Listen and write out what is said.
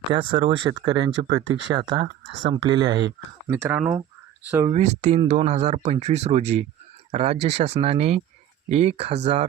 त्या सर्व शेतकऱ्यांची प्रतीक्षा आता संपलेली आहे. मित्रांनो, 26/3/2025 रोजी राज्य शासनाने 1000.